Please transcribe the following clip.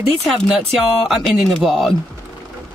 These have nuts, y'all. I'm ending the vlog.